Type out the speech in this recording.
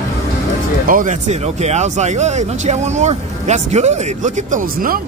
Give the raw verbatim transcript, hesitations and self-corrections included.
That's it. Oh, that's it. Okay. I was like, hey, don't you have one more? That's good. Look at those numbers.